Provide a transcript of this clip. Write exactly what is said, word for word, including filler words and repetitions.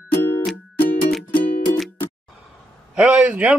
Hey, ladies and gentlemen.